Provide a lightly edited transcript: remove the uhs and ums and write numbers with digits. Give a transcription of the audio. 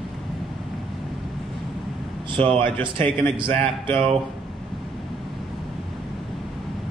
So I just take an X-Acto.